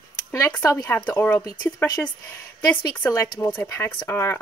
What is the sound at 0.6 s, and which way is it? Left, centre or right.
Speech, left.